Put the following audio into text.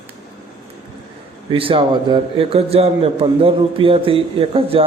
વિસાવદર 1015 રૂપિયાથી 1000.